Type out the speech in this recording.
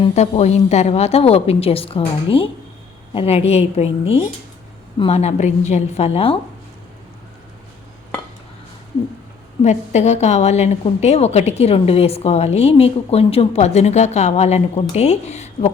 అంతా పోయిన తర్వాత ఓపెన్ చేసుకోవాలి. రెడీ అయిపోయింది మన బ్రింజల్ పలావ్. మెత్తగా కావాలనుకుంటే 1కి 2 వేసుకోవాలి. మీకు కొంచెం పదునుగా కావాలనుకుంటే.